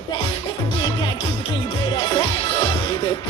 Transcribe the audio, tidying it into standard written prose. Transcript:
Back, big guy, Cupid, can you play that back?